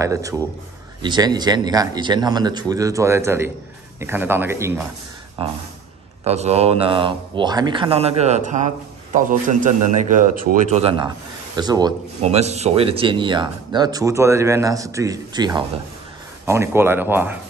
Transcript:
来的厨，以前你看，以前他们的厨就是坐在这里，你看得到那个印吗？啊，到时候呢，我还没看到那个他到时候真正的那个厨会坐在哪。可是我们所谓的建议啊，那个厨坐在这边呢是最最好的。然后你过来的话。